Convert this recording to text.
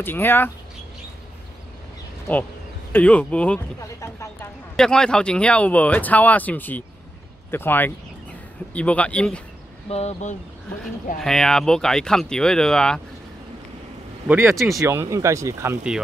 前遐，哦，哎呦，无好。你看彼头前遐有无？彼草仔是毋是？就看伊无共掩，无掩起来。嘿啊，无共伊崁著彼落啊。无你若正常应该是崁著。